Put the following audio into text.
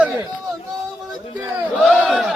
அண்ணாமலைக்கு.